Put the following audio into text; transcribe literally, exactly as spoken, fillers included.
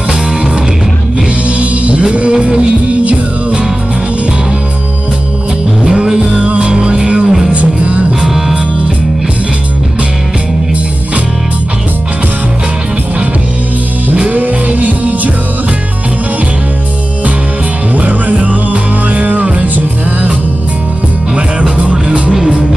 Hey Joe, where we going tonight? Hey Joe, where we going tonight? Where we gonna go?